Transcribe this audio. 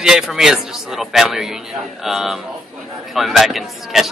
For me is just a little family reunion. Coming back and catching.